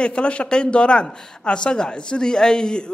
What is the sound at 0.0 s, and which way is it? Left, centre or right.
A man's voice, left.